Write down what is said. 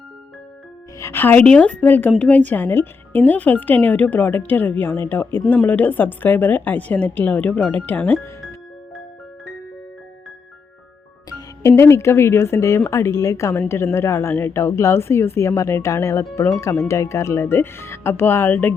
Hi dears, welcome to my channel. ഇന്ന് first തന്നെ ഒരു പ്രോഡക്റ്റ് റിവ്യൂ ആണ് കേട്ടോ. ഇത് നമ്മളൊരു സബ്സ്ക്രൈബർ അയച്ചു തന്നിട്ടുള്ള ഒരു പ്രോഡക്റ്റാണ്. എന്റെ മിക്ക വീഡിയോസിന്റെയും അടിയിൽ കമൻറ്റ് ഇടുന്ന ഒരാളാണ് കേട്ടോ. ഗ്ലൗസ് യൂസ് ചെയ്യാൻ പറഞ്ഞിട്ടാണ് അയാൾ എപ്പോഴും കമൻറ്റ് അയക്കാറുള്ളത്. അപ്പോൾ ആളുടെ